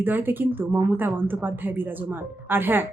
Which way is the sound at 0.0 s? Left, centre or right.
Right.